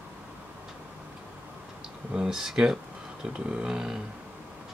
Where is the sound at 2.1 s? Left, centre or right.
Centre.